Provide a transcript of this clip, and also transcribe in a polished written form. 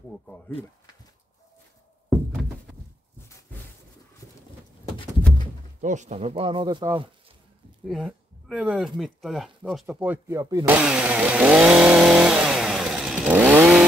Kuulkaa hyvä. Tosta me vaan otetaan siihen leveysmitta ja tosta poikki ja pino.